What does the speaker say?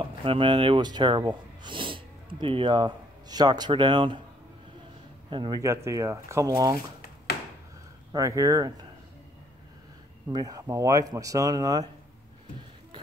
I mean, it was terrible. The shocks were down, and we got the come along right here, and me, my wife, my son, and I.